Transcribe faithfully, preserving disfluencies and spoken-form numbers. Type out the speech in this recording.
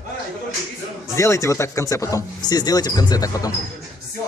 Сделайте вот так в конце потом. Все сделайте в конце так потом.